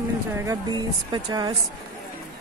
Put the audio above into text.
मिल जाएगा 20, 50।